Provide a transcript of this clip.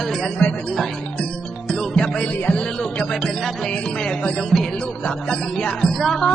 เรียนไปถึงไหน ลูกจะไปเรียนหรือลูกจะไปเป็นนักเลงแม่ก็ยังไม่เห็นลูกกลับสักทีอะ รอ